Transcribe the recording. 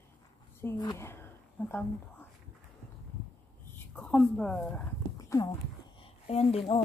Si, anong tawag nito? Si cucumber, pipino. Ayan din, oh.